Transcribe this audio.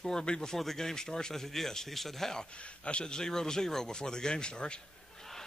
Score be before the game starts? I said, yes. He said, how? I said, 0-0 before the game starts.